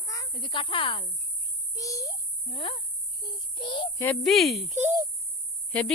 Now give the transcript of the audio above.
এই যে কাঁঠাল। হ্যাঁ, হেভি হেভি।